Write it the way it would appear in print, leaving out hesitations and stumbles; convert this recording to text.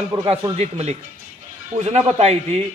का सुरजीत मलिक, उसने बताई थी।